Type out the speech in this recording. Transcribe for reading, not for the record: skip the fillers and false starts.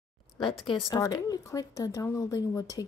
Let's get started. After you click the download link, will take